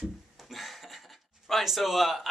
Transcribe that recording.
Right, so